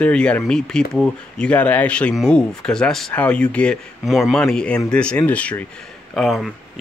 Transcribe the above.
There, you got to meet people, you got to actually move, because that's how you get more money in this industry.